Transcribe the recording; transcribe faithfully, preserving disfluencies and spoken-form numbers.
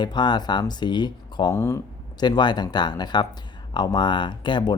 ผ้าสามสีของเส้นไหว้ต่างๆนะครับ เอามาแก้บน